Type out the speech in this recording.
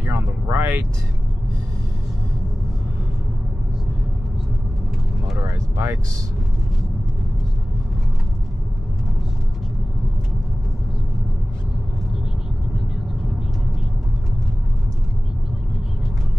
Here on the right, motorized bikes.